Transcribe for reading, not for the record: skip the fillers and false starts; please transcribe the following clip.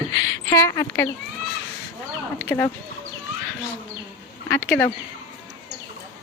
হ্যাঁ, আটকে দাও, আটকে দাও, আটকে দাও।